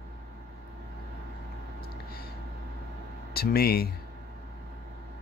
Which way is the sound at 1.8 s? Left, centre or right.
Left.